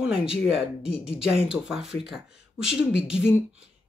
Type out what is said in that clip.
Nigeria the giant of Africa. We shouldn't be giving.